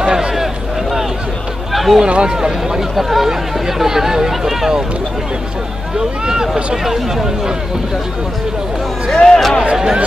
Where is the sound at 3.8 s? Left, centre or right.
Centre.